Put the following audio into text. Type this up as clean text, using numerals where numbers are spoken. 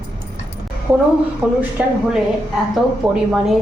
কোনো অনুষ্ঠান হলে এত পরিমাণে।